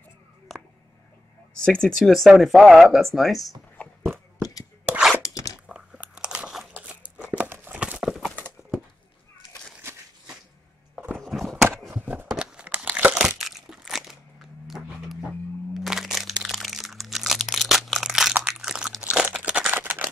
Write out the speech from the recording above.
62 to 75. That's nice.